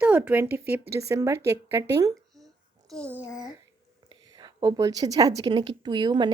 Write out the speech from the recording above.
তো 25 December cake cutting. ও বলছে যে আজকে নাকি টু you, মানে।